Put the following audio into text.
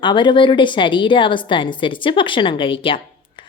അവരവരുടെ ശരീരാവസ്ഥ അനുസരിച്ച് ഭക്ഷണം കഴിക്കാം.